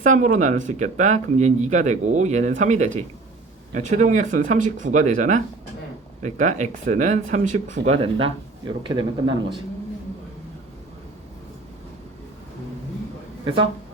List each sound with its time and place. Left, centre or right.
0.0 s speech: right